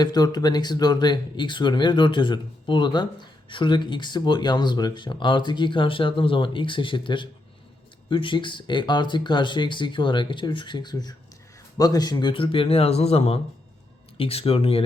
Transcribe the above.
F4'ü ben eksi 4'e x gördüğüm yere 4 yazıyordum. Burada da şuradaki x'i yalnız bırakacağım. Artı 2'yi karşıya attığım zaman x eşittir 3x artı 2 karşıya eksi 2 olarak geçer. 3x eksi 3. Bakın şimdi götürüp yerine yazdığın zaman x gördüğün yere.